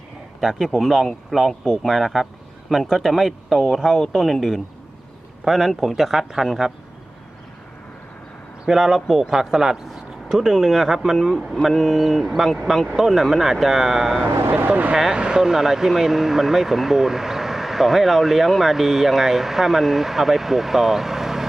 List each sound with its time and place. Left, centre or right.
0.3 s speech: centre
8.6 s speech: centre
14.5 s speech: right
14.9 s speech: centre